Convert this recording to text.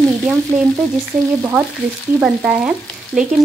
Medium flame पे, जिससे ये बहुत क्रिस्पी बनता है। लेकिन।